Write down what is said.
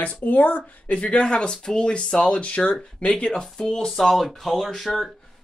Or if you're going to have a fully solid shirt, make it a full solid color shirt.